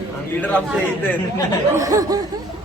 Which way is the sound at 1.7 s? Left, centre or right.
Centre.